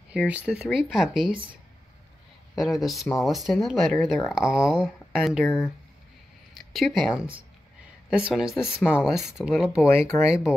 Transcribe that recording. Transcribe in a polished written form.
Here's the three puppies that are the smallest in the litter. They're all under 2 pounds. This one is the smallest, the little boy, gray boy.